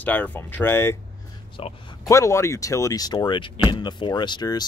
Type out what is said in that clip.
Styrofoam tray. So quite a lot of utility storage in the Foresters.